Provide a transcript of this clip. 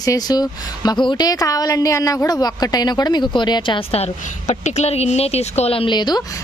Pieces మాకు ఒకటే కావాలండి అన్నా కూడా ఒక్కటైనా కూడా మీకు కొరియర్ చేస్తారు. పర్టికులర్గా ఇన్నే తీసుకోవాలని లేదు.